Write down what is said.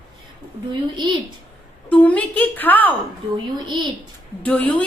Do you eat? তুমি কি খাও? Do you eat? Do you